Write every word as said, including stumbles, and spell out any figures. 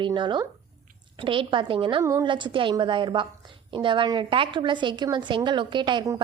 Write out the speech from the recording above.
அப்படின்னாலும் ரேட் பார்த்தீங்கன்னா மூணு லட்சத்தி ஐம்பதாயிரம் ரூபாய். இந்த tractor plus equipments எங்கே லொக்கேட் ஆயிருக்குன்னு.